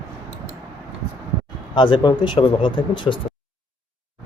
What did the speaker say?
আজ এ পর্যন্ত, সবাই ভালো থাকবেন, সুস্থ।